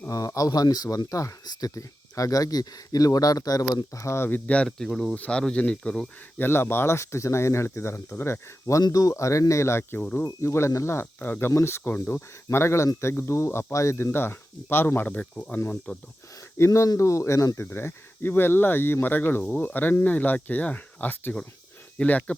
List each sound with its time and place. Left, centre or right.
0.1 s speech: left
3.9 s speech: left
4.4 s speech: centre
4.8 s speech: centre
5.1 s speech: centre
6.4 s speech: left
8.8 s speech: left
10.2 s speech: left
11.0 s speech: left
11.8 s speech: left
16.6 s speech: left
17.7 s speech: left